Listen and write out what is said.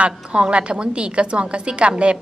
ກ ຮອງລັດຖະມົນຕີກະຊວງກະສິກຳ ແລະ